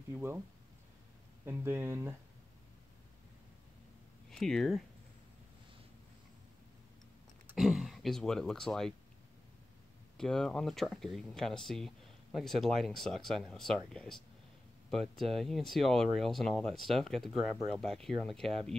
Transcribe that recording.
If you will. And then here is what it looks like on the tractor. You can kind of see, like I said, lighting sucks, I know, sorry guys. But you can see all the rails and all that stuff. Got the grab rail back here on the cab.